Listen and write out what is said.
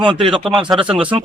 Montri Doctor Manik Saha chwng chwng.